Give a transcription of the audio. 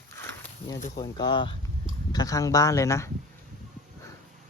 เนี่ยทุกคนก็ ข้างๆบ้านเลยนะ